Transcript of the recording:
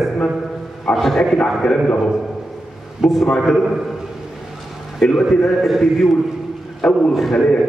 رسمه عشان اكد على الكلام ده اهو. بص معايا كده. دلوقتي ده ال tubule، أول خليه.